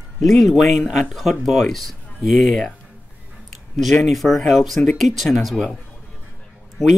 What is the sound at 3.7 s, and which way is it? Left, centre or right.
Speech, centre.